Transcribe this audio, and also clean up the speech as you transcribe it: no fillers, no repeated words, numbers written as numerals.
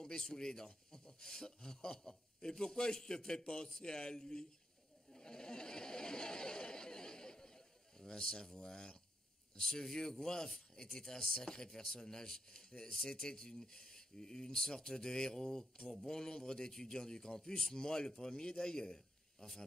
Tombé sous les dents. Et pourquoi je te fais penser à lui? Va savoir. Ce vieux goinfre était un sacré personnage. C'était une sorte de héros pour bon nombre d'étudiants du campus, moi le premier d'ailleurs. Enfin,